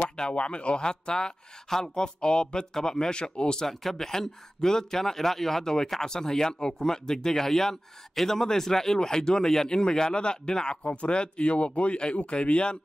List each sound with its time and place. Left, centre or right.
0.0 s speech: left
1.7 s speech: centre
2.2 s speech: left
3.6 s speech: centre; by 12.7 s left